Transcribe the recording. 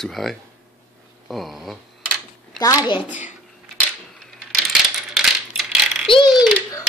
Too high? Aw. Got it. Whee!